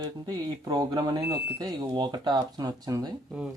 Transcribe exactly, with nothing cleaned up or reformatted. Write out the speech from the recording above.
అంటే ఈ ప్రోగ్రామ్ అనేది నొక్కితే ఇక ఒకటి ఆప్షన్ వచ్చింది. ఉమ్.